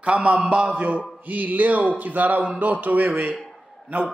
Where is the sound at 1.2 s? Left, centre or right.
Right.